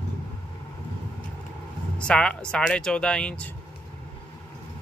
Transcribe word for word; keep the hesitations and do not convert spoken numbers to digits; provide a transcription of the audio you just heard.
सा साढ़े चौदह इंच।